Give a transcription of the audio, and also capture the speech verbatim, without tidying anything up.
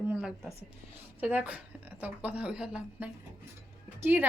কেমন লাগতাছে। তো দেখ, এত কথা বলে লাভ নাই। কি।